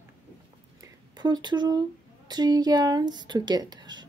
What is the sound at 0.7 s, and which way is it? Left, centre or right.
Speech, centre.